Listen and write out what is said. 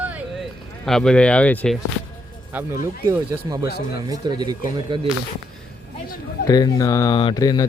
આ બધા આવે છે. આપનો લુક કેવો ચશ્મા બસના મિત્રો, જરી કોમેન્ટ કરી દેજો. ટ્રેન.